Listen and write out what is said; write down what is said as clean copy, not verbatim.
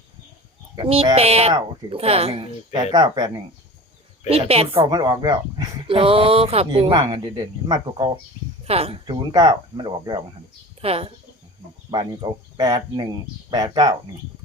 มีแปด 9ถึง ค่ะ 81 89 81 มีแปด 09มันออกแล้ว โอ้ค่ะปู นี่มากันเด่นๆนี่มาตัวเก่า ค่ะ 09มันออกแล้วมัน ค่ะ บ้านนี้ก็เอา81 89นี่